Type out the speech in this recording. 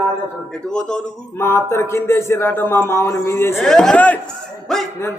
ఎటు పోతావు నువ్వు? మా అత్తరు కిందేసిర్రట, మా మామని మీదేసి. నేను.